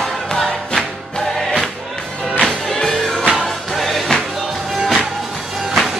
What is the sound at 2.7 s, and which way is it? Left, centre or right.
Music, centre.